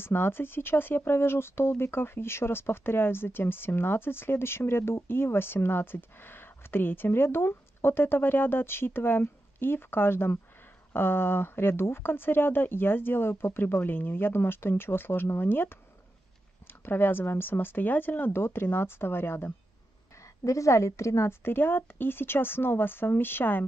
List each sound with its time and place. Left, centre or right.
0.0 s speech: left
16.8 s speech: left
20.4 s speech: left